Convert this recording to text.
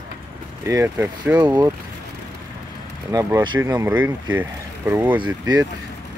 И это все вот на блошином рынке привозит дед.